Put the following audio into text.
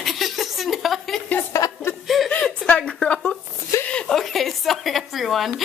Is that gross? Okay, sorry everyone.